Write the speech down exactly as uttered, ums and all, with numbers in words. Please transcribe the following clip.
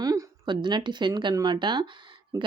పొద్దున టిఫిన్కి అనమాట. ఇంకా.